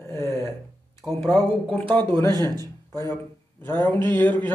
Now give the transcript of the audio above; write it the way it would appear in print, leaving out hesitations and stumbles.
Comprar o computador, né, gente? Já é um dinheiro que já.